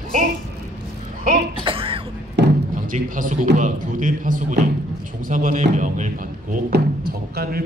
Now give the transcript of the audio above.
당직 파수군과 교대 파수군이 종사관의 명을 받고 적간을.